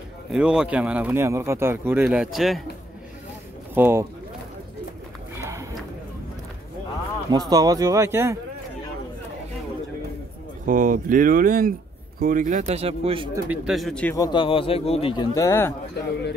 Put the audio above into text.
Yo'q ekan, mana buni ham bir qator ko'ringlarchi. Xo'p. Mustovoz yo'q aka. Xo'p, Lelolin ko'riklar tashlab qo'yishibdi. Bitta shu chexol taqib olsak bo'ldi ekanda.